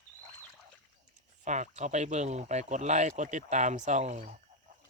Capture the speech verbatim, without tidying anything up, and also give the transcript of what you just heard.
ฝากเข้าไปเบิ่งไปกดไลค์กดติดตามช่อง